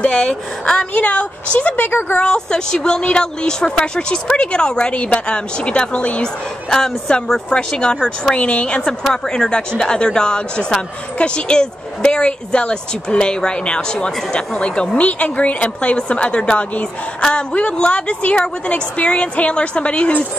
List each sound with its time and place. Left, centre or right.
0.0 s speech: centre
0.9 s speech: left
1.9 s speech: left
2.1 s speech: centre